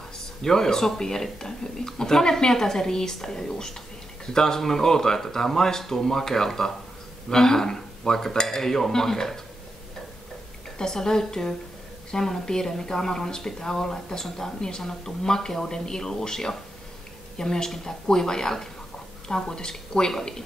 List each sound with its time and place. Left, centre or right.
0.4 s speech: centre
10.8 s speech: centre